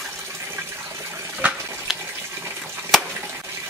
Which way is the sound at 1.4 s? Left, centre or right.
Centre.